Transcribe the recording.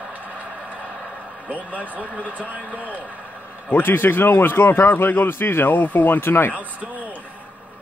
Golden Knights looking for the tying goal. 14-6-0 when scoring power play goal of the season. 0 for 1 tonight. Now Stone.